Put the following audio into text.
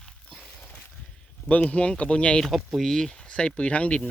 เบิ่งฮวงก็บ่ใหญ่เท่าปุ๋ย ใส่ปุ๋ยทางดิน